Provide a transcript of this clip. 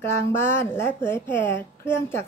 กลางบ้านและเผยแผ่เครื่องจัก